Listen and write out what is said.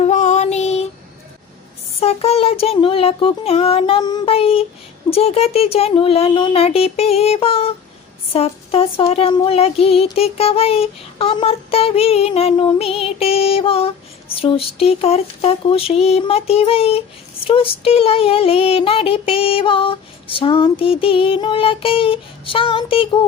వాణి. సకల జనులకు జ్ఞానంబై జగతి జనులను నడిపేవా. సప్త స్వరముల గీతికవై అమర్త వీణను మీటేవా. సృష్టికర్తకు శ్రీమతివై సృష్టిలయలే నడిపేవా. శాంతి దీనులకై శాంతి.